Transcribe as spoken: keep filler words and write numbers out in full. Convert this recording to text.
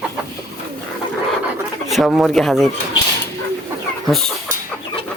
সব মুরগি হাজির। হুস।